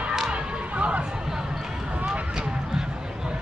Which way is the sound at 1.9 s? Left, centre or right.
Right.